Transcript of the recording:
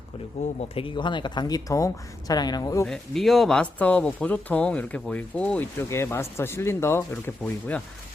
그리고 뭐 배기구 하나니까 단기통 차량이란 거, 네, 리어 마스터 뭐 보조통 이렇게 보이고, 이쪽에 마스터 실린더 이렇게 보이고요.